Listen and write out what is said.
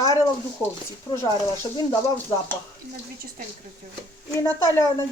В духовці, прожарила, щоб він давав запах. І на дві частинки розділила. І Наталя.